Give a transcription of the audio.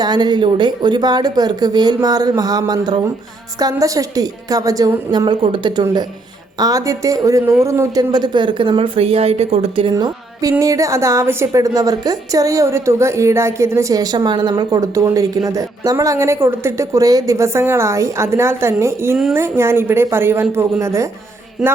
ചാനലിലൂടെ ഒരുപാട് പേർക്ക് വേൽമാറൽ മഹാമന്ത്രവും സ്കന്ദഷഷ്ഠി കവചവും നമ്മൾ കൊടുത്തിട്ടുണ്ട്. ആദ്യത്തെ ഒരു 100-150 പേർക്ക് നമ്മൾ ഫ്രീ ആയിട്ട് കൊടുത്തിരുന്നു. പിന്നീട് അത് ആവശ്യപ്പെടുന്നവർക്ക് ചെറിയ ഒരു തുക ഈടാക്കിയതിനു ശേഷമാണ് നമ്മൾ കൊടുത്തുകൊണ്ടിരിക്കുന്നത്. നമ്മൾ അങ്ങനെ കൊടുത്തിട്ട് കുറേ ദിവസങ്ങളായി. അതിനാൽ തന്നെ ഇന്ന് ഞാൻ ഇവിടെ പറയുവാൻ പോകുന്നത്,